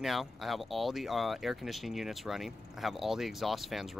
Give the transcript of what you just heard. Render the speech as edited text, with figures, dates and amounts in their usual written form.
Now I have all the air conditioning units running. I have all the exhaust fans